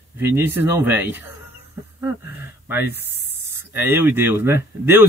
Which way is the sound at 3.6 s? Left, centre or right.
Centre.